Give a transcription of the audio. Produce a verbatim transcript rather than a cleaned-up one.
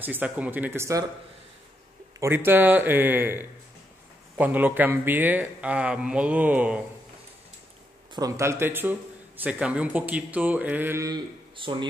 Así está como tiene que estar. Ahorita, eh, cuando lo cambié a modo frontal techo, se cambió un poquito el sonido.